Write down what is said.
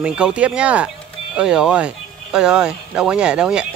Mình câu tiếp nhá. Ôi ôi, ôi ôi, đâu có nhỉ, đâu nhỉ.